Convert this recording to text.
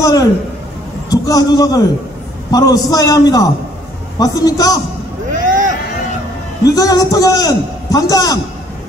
주가 조작을 바로 수사해야 합니다. 맞습니까? 네. 윤석열 대통령은 당장!